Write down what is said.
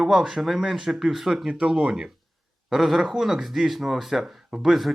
Щонайменше півсотні талонів. Розрахунок здійснювався в безготівковому.